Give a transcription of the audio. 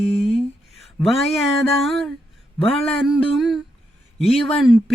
வயதால் வளர்ந்தும் இவன்.